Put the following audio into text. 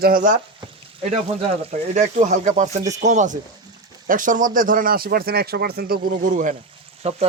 50,000, এটা 50,000 টাকা। এটা একটু হালকা পার্সেন্টেজ কম আছে, 100-র মধ্যে ধরেন 80%, 100% তো কোনো গরু হয় না। সপ্তাহে।